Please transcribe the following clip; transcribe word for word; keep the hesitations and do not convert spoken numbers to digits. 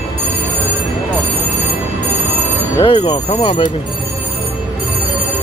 There you go. Come on, baby.